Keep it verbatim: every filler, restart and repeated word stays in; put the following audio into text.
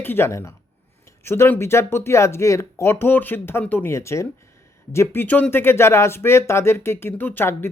কি জানে না। সুতরাং বিচারপতি আজকের কঠোর সিদ্ধান্ত নিয়েছেন যে পিছন থেকে যারা আসবে তাদেরকে কিন্তু চাকরি।